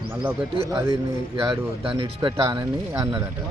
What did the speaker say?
మళ్ళీ ఒకటి అది యాడు దాన్ని ఇడిచిపెట్టానని అన్నాడట.